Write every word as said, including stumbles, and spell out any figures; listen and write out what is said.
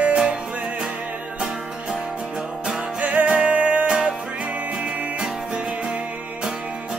You're my everything.